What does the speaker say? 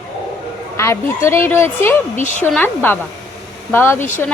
আর ভিতরেই রয়েছে বিশ্বনাথ বাবা, বাবা বিশ্বনাথ।